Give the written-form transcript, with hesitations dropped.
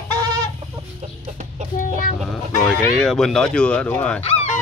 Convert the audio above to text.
Đó, rồi cái bên đó chưa, đúng rồi.